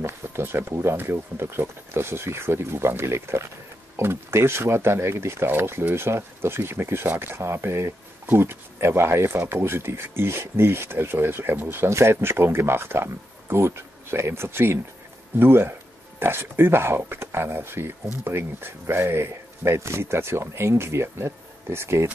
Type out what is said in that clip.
Hat dann sein Bruder angerufen und hat gesagt, dass er sich vor die U-Bahn gelegt hat. Und das war dann eigentlich der Auslöser, dass ich mir gesagt habe, gut, er war HIV-positiv, ich nicht, also er muss einen Seitensprung gemacht haben. Gut, sei ihm verziehen. Nur, dass überhaupt einer sie umbringt, weil die Situation eng wird, nicht? Das geht.